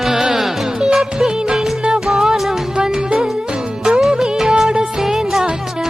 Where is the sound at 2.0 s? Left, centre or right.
Centre.